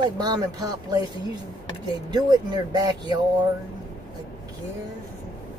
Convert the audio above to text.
Like mom and pop place. They do it in their backyard, I guess.